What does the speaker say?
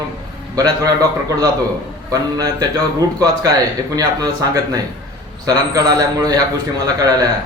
बऱ्याच वेळा डॉक्टरकडे जातो, पण त्याच्यावर रूट कॉज काय हे कुणी आपल्याला सांगत नाही. सरांकडे आल्यामुळे ह्या गोष्टी मला कळाल्या.